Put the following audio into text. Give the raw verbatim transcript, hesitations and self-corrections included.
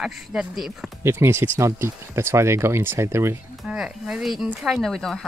That deep. It means it's not deep. That's why they go inside the river. Okay, maybe in China we don't have.